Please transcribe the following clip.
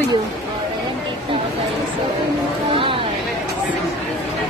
You. Ayan, tita, guys. So, nice.